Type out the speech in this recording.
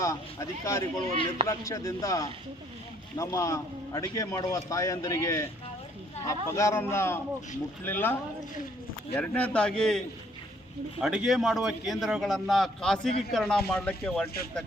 ಅಧಿಕಾರಿಗಳು ನಿರ್ಲಕ್ಷ್ಯದಿಂದ ನಮ್ಮ ಅಡುಗೆ ಮಾಡುವ ತಾಯಂದಿರಿಗೆ ಆ ಪಗಾರನ್ನು ಮುಟ್ಟಲಿಲ್ಲ. ಎರಡನೇದಾಗಿ, ಅಡುಗೆ ಮಾಡುವ ಕೇಂದ್ರಗಳನ್ನು ಖಾಸಗೀಕರಣ ಮಾಡಲಿಕ್ಕೆ ಹೊರಟಿರ್ತಕ್ಕ.